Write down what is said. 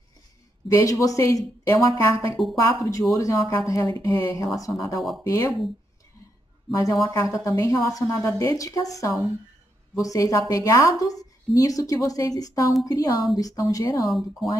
Vejo vocês, é uma carta, o 4 de ouros é uma carta relacionada ao apego, mas é uma carta também relacionada à dedicação. Vocês apegados nisso que vocês estão criando, estão gerando com a